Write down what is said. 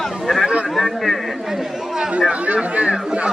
ชนะเลิศได้แก่ จากแก้ว